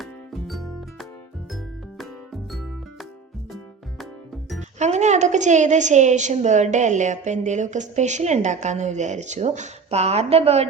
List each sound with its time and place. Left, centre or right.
0.0 s music: centre
4.8 s a woman's voice: right